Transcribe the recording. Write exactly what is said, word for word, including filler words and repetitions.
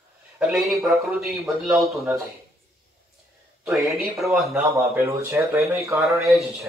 એટલે એની પ્રકૃતિ બદલાવતું નથી. તો એડી પ્રવાહ નામ આપેલું છે, તો એનું કારણ એ જ છે.